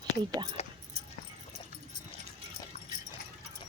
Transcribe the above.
সেইটা।